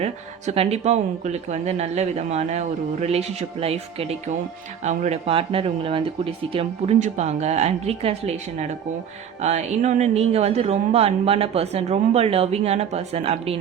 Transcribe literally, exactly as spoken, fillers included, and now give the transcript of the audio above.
So கண்டிப்பாக உங்களுக்கு வந்து நல்ல விதமான ஒரு ரிலேஷன்ஷிப் லைஃப் கிடைக்கும். அவங்களோட பார்ட்னர் உங்களை வந்து கூடிய சீக்கிரம் புரிஞ்சுப்பாங்க அண்ட் ரீகன்சிலேஷன் நடக்கும். இன்னொன்று, நீங்கள் வந்து ரொம்ப அன்பான பர்சன், ரொம்ப லவ்விங்கான பர்சன் அப்படின்னு.